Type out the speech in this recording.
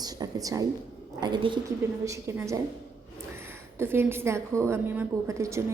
আগে চাই, আগে দেখি কী বেনারসি কেনা যায়। তো ফ্রেন্ডস দেখো, আমি আমার বৌভাতের জন্য।